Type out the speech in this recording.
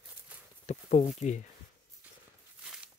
ទុកពូជវា។